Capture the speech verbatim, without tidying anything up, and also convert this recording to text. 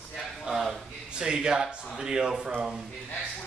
Uh, say you got some video from